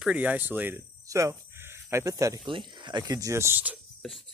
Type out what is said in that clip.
Pretty isolated. So, hypothetically, I could just